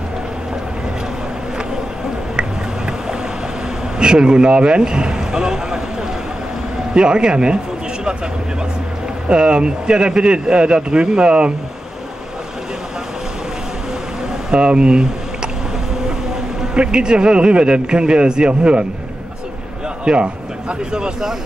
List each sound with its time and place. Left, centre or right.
4.0 s speech: right
6.9 s speech: right
9.3 s speech: right
14.5 s speech: right
16.7 s speech: right
20.1 s speech: centre